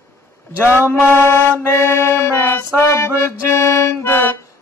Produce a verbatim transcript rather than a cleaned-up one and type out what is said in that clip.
जमाने में सब जिंद।